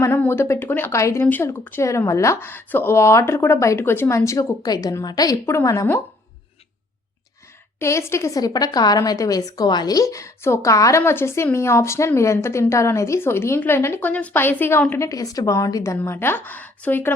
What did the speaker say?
మనం మూత పెట్టుకుని ఒక 5 నిమిషాలు కుక్ చేయడం వల్ల సో వాటర్ కూడా బయటకు వచ్చి మంచిగా కుక్ అయిద్ది అనమాట. ఇప్పుడు మనము టేస్ట్కి సరిపడా కారం అయితే వేసుకోవాలి. సో కారం వచ్చేసి మీ ఆప్షనల్, మీరు ఎంత తింటారు అనేది. సో దీంట్లో ఏంటంటే కొంచెం స్పైసీగా ఉంటేనే టేస్ట్ బాగుంటుంది అనమాట. సో ఇక్కడ.